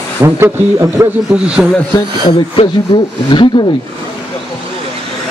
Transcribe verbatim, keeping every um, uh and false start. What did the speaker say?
En, quatrième, en troisième position, la cinq avec Kazubo Grigori.